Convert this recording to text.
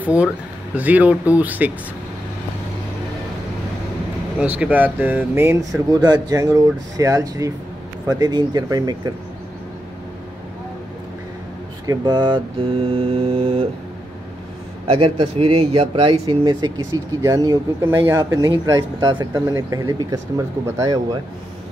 4026। उसके बाद मेन सरगोधा जंग रोड, सियाल शरीफ, फतेहदीन चरपाई मेकर। उसके बाद अगर तस्वीरें या प्राइस इनमें से किसी की जाननी हो, क्योंकि मैं यहाँ पे नहीं प्राइस बता सकता, मैंने पहले भी कस्टमर्स को बताया हुआ है।